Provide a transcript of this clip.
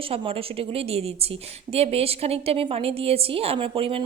সব মটরশুঁটিগুলি দিয়ে দিচ্ছি। দিয়ে বেশ খানিকটা আমি পানি দিয়েছি, আমার পরিমাণ।